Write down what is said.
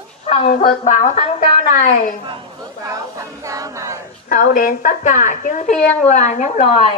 Phần phước báo thanh cao này thấu đến tất cả chư thiên và nhân loại.